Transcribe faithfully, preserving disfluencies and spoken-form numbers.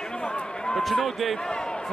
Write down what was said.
But you know, Dave,